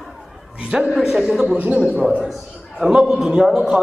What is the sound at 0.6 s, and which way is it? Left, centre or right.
Speech, centre.